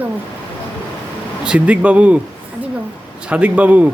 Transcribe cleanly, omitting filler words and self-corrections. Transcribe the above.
Siddique Babu, Sadiq Babu.